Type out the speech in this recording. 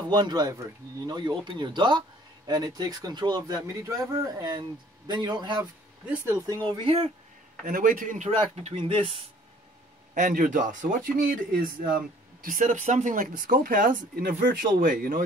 One driver. You know, you open your DAW and it takes control of that MIDI driver, and then you don't have this little thing over here and a way to interact between this and your DAW. So what you need is to set up something like the Scope has in a virtual way. You know,